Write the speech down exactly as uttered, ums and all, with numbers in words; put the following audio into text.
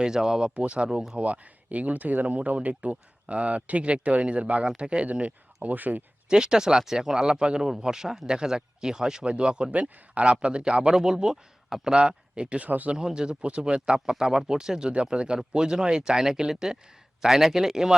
হয়ে যাওয়া বা পোষা রোগ হওয়া, এগুলো থেকে যেন মোটামুটি একটু ঠিক রাখতে পারি নিজের বাগানটাকে, এই জন্য অবশ্যই চেষ্টা চালাচ্ছে। এখন আল্লাহ পাকের উপর ভরসা, দেখা যাক কি হয়। সবাই দোয়া করবেন। আর আপনাদেরকে আবারও বলবো, আপনারা একটু সচেতন হন, যেহেতু প্রচুর পরিমাণে তাপ তাবার পড়ছে। যদি আপনাদের কারো প্রয়োজন হয় এই চায়না কেলেতে, চায়না কেলে এমআর।